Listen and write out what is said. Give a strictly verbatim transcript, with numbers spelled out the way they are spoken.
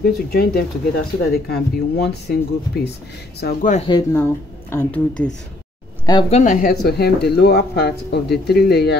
I'm going to join them together so that they can be one single piece. So I'll go ahead now and do this. I have gone ahead to hem the lower part of the three layer.